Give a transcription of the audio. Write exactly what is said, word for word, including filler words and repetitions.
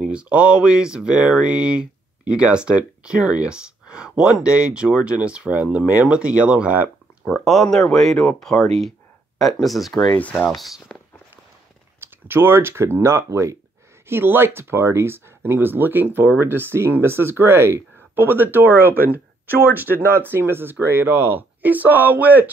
He was always very, you guessed it, curious. One day, George and his friend, the man with the yellow hat, were on their way to a party at Missus Gray's house. George could not wait. He liked parties, and he was looking forward to seeing Missus Gray. But when the door opened, George did not see Missus Gray at all. He saw a witch.